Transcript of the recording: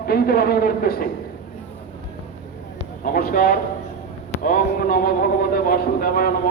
বিনীতভাবে অনুরোধ করছি। নমস্কার। ওং নমো ভগবতে বাসুদেবায় নমঃ।